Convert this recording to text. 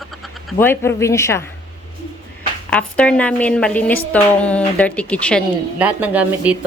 Buhay probinsya. After namin malinis tong dirty kitchen, lahat ng gamit dito.